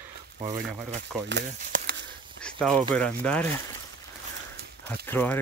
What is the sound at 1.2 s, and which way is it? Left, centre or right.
Speech, right.